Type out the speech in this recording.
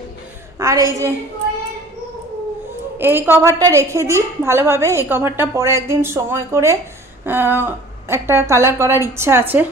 আর এই যে এই কভারটা রেখে দিই ভালোভাবে, এই কভারটা পরে একদিন সময় করে একটা কালার করার ইচ্ছা আছে।